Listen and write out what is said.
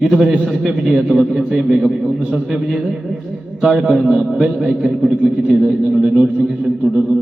ഇതുവരെ സബ്സ്ക്രൈബ് ചെയ്യാത്തവർ എത്രയും വേഗം ഒന്ന് സബ്സ്ക്രൈബ് ചെയ്ത് താഴെ കാണുന്ന ബെൽ ഐക്കൺ കൂടി ക്ലിക്ക് ചെയ്ത് ഞങ്ങളുടെ നോട്ടിഫിക്കേഷൻ തുടർന്നും.